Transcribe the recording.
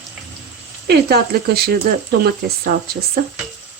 Bir tatlı kaşığı da domates salçası.